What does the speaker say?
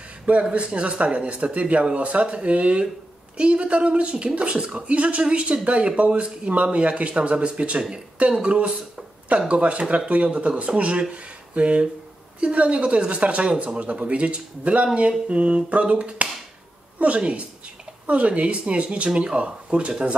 Bo jak wyschnie, zostawia niestety biały osad. I wytarłem ręcznikiem, to wszystko. I rzeczywiście daje połysk i mamy jakieś tam zabezpieczenie. Ten gruz, tak go właśnie traktuję, do tego służy. I dla niego to jest wystarczająco, można powiedzieć. Dla mnie produkt może nie istnieć. Może nie istnieć, niczym nie... O, kurczę, ten